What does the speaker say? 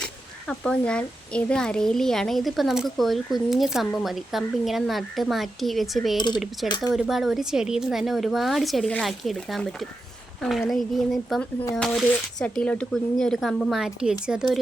അപ്പോൾ ഞാൻ ഇത് അരേലിയാണ്. ഇതിപ്പോൾ നമുക്ക് ഒരു കുഞ്ഞ് കമ്പ് മതി. കമ്പിങ്ങനെ നട്ട് മാറ്റി വെച്ച് വേര് പിടിപ്പിച്ചെടുത്താൽ ഒരുപാട് ഒരു ചെടിയിൽ നിന്ന് തന്നെ ഒരുപാട് ചെടികളാക്കി എടുക്കാൻ പറ്റും. അങ്ങനെ ഇതിൽ നിന്ന് ഇപ്പം ഒരു ചട്ടിയിലോട്ട് കുഞ്ഞൊരു കമ്പ് മാറ്റി വെച്ച് അതൊരു.